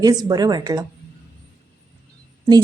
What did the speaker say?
लगेच बरं वाटलं.